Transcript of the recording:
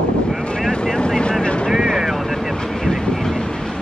Montréal, CM 522, on a terminé avec les